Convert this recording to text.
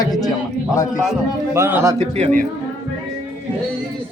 ఇచ్చేయమ్మా, అలా తీసి అలా తిప్పి అని.